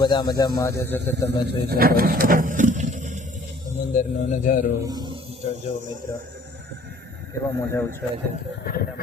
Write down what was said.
બધા મજામાં જ હશો. તો તમે જોઈ શકો છો સમુદ્રનો નજારો. તો જો મિત્રો, કેવા મોજા ઉછળે છે.